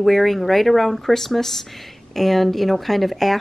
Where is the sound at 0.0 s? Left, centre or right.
Centre.